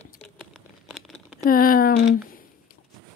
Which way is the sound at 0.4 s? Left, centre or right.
Centre.